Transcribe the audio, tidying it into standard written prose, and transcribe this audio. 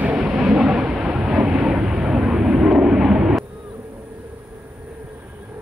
(no speech)